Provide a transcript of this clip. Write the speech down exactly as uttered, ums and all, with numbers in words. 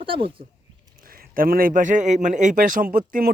কথা বলছো। তার মানে এই পাশে এই মানে এই পাশে সম্পত্তি।